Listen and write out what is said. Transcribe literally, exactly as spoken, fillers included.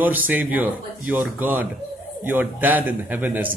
Savior, your God, your Dad in heaven has.